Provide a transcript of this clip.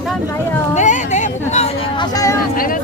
네, 네, 가셔요.